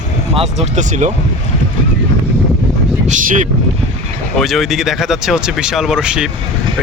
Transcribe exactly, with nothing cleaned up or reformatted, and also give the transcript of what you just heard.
মাছ ধরতেছিল। Sheep, ওই যে ওইদিকে দেখা যাচ্ছে হচ্ছে বিশাল বড় শিপ।